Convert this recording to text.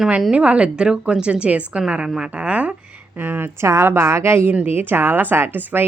అన్నీ వాళ్ళిద్దరూ కొంచెం చేసుకున్నారనమాట. చాలా బాగా అయ్యింది. చాలా సాటిస్ఫై.